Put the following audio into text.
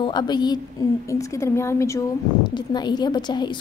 अब ये इसके दरमियान में जो जितना एरिया बचा है।